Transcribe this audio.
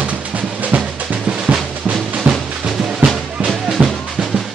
(no speech)